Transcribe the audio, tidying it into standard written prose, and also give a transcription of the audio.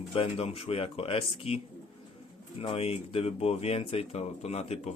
Będą szły jako eski. No i gdyby było więcej, to na tej